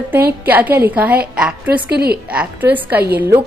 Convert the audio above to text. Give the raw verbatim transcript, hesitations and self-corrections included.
सकते हैं क्या क्या लिखा है एक्ट्रेस के लिए। एक्ट्रेस का ये लुक।